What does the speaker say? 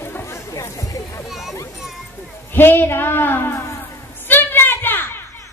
हे Ram. सुन राजा।